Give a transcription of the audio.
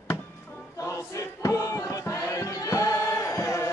Pourtant ces pauvres traînent.